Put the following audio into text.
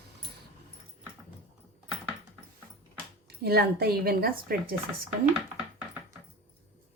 ఇలా అంతా ఈవెన్గా స్ప్రెడ్ చేసేసుకొని.